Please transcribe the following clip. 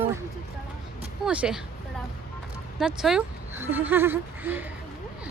શું છે? નથી જોયું?